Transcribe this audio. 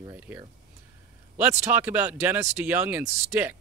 Right here. Let's talk about Dennis DeYoung and Styx.